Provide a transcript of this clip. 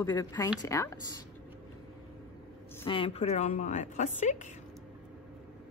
Bit of paint out and put it on my plastic.